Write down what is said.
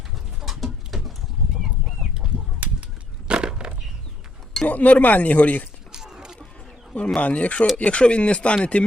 Ну, нормальний горіх. Нормальний. Якщо він не стане.